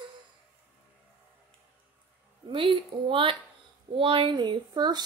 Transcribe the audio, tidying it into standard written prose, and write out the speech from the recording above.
Meet Whiny, first.